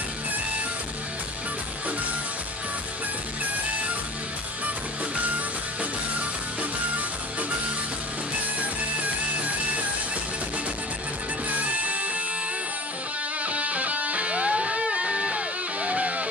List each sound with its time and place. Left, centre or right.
11.6 s music: right
13.4 s music: right